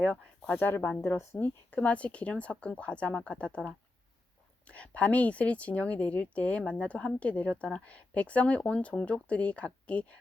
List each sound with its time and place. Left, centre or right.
0.0 s speech: centre
0.5 s speech: left
1.7 s speech: left